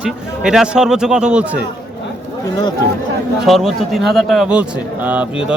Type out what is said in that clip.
এটা সর্বোচ্চ কত বলছে? সর্বোচ্চ 3000 টাকা বলছে। প্রিয়।